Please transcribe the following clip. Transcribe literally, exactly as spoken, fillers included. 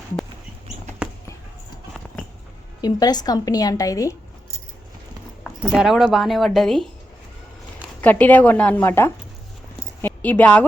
Impress company అంట ఇది. ధర కూడా బాగానే పడ్డది. కట్టిదే కొన్నా అనమాట ఈ బ్యాగు.